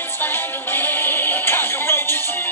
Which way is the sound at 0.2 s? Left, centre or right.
Left.